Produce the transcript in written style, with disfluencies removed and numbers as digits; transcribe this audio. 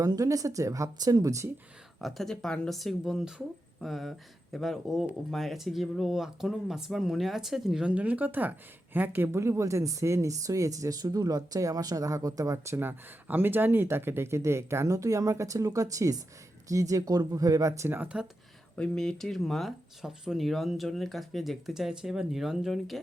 নিরঞ্জন এসেছে ভাবছেন বুঝি? অর্থাৎ যে পাণ্ডসিক বন্ধু, এবার ও মায়ের কাছে গিয়ে বললো, ও এখনও মাসিমার মনে আছে যে নিরঞ্জনের কথা? হ্যাঁ, কেবলই বলছেন, সে নিশ্চয়ই এসেছে, শুধু লজ্জায় আমার সঙ্গে দেখা করতে পারছে না। আমি জানি, তাকে ডেকে দে। কেন তুই আমার কাছে লুকাচ্ছিস? কী যে করবো ভেবে পাচ্ছি না। অর্থাৎ ওই মেয়েটির মা সবসময় নিরঞ্জনের কাছে দেখতে চাইছে, এবার নিরঞ্জনকে।